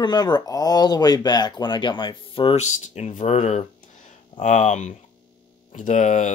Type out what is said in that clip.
Remember all the way back when I got my first inverter, the